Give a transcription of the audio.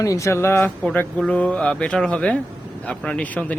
ইনশাল্লাহ প্রোডাক্টগুলো বেটার হবে, আপনারা নিঃসন্দেহে।